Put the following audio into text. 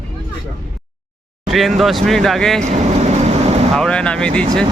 Train 10 minute আগে হাওড়ায় নামিয়ে দিয়েছে।